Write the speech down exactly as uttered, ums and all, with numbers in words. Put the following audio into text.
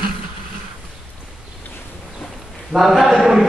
L'altare.